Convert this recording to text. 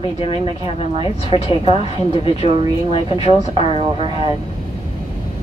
Be dimming the cabin lights for takeoff. Individual reading light controls are overhead.